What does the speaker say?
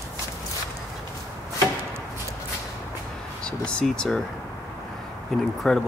So the seats are in incredible